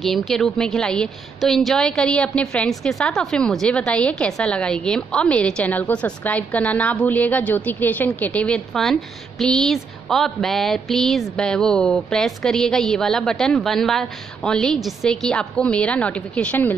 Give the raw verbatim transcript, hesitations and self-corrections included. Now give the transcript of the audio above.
Game के रूप में खिलाइए। तो एंजॉय करिए अपने फ्रेंड्स के साथ और फिर मुझे बताइए कैसा लगा ये गेम। और मेरे चैनल को सब्सक्राइब करना ना भूलिएगा, Jyoti creation creative with fun, please. और प्लीज़ वो प्रेस करिएगा ये वाला button one bar only, जिससे कि आपको मेरा नोटिफिकेशन मिल।